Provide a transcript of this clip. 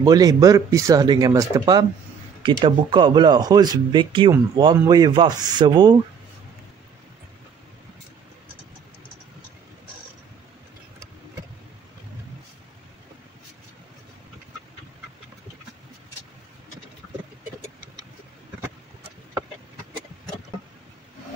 Boleh berpisah dengan master pump. Kita buka pula hose vacuum one way valve servo.